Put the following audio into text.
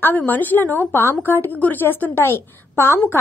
అవి మనుషులను పాము కాటికి గురి చేస్తుంటాయి. పాము.